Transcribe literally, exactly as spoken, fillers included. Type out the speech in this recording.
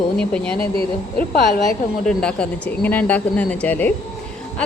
തോന്നിയപ്പോൾ ഞാൻ എന്ത് ചെയ്തു, ഒരു പാൽവായക്ക അങ്ങോട്ട് ഉണ്ടാക്കാമെന്ന് വെച്ച്. എങ്ങനെ ഉണ്ടാക്കുന്നതെന്ന് വെച്ചാൽ.